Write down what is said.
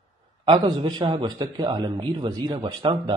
آغا زبیر شاہ ءَ گوشتگ کہ عالمگیر وزیر ءَ گوشتانک۔